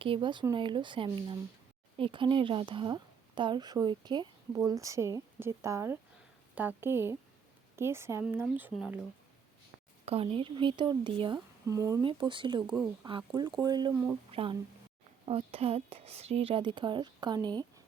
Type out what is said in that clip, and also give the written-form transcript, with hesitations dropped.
কে বা শুনাইল শ্যাম নাম। এখানে রাধা তার সইকে বলছে যে তাকে কে শ্যাম নাম শোনালো। কানের ভিতর দিয়া মর্মে পশিল গো, আকুল করিল মোর প্রাণ। অর্থাৎ শ্রী রাধিকার কানে।